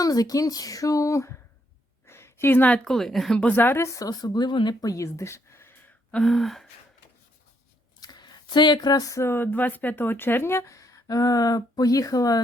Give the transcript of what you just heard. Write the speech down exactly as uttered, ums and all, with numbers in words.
Закінчу фіг знає коли, бо зараз особливо не поїздиш. Е, Це якраз двадцять п'ятого червня е, поїхала.